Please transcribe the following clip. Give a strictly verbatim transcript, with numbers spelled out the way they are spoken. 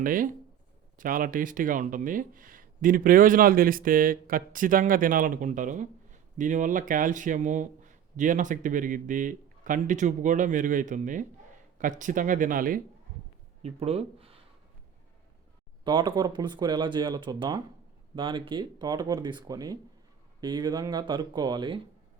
చాలా టేస్టీగా ఉంటుంది. దీని ప్రయోజనాలు తెలిస్తే ఖచ్చితంగా తినాలనుకుంటారు. దీనివల్ల కాల్షియము, జీర్ణశక్తి పెరిగిద్ది, కంటి చూపు కూడా మెరుగవుతుంది. ఖచ్చితంగా తినాలి. ఇప్పుడు తోటకూర పులుసు కూర ఎలా చేయాలో చూద్దాం. దానికి తోటకూర తీసుకొని ఈ విధంగా తరుక్కోవాలి.